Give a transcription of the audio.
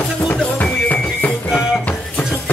Sakunda wavuye mu kigunda.